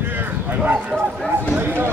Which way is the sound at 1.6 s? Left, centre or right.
Right.